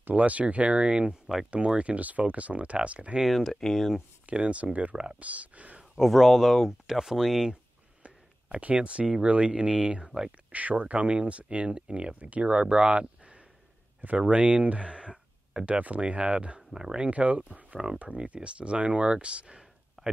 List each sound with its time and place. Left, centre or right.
0.1 s speech: right
1.2 s speech: centre
1.8 s speech: right
3.3 s speech: centre
4.3 s speech: right
5.9 s speech: centre
8.0 s a sound: right
9.2 s speech: right
10.0 s speech: centre
10.5 s speech: right
16.5 s speech: centre
17.0 s speech: right
20.0 s a sound: centre